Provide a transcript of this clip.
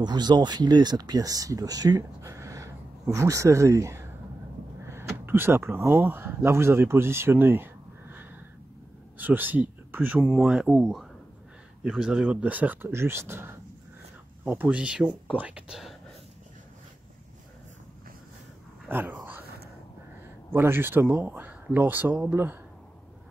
Vous enfilez cette pièce-ci dessus, vous serrez tout simplement. Là, vous avez positionné ceci plus ou moins haut et vous avez votre desserte juste en position correcte. Alors, voilà justement l'ensemble.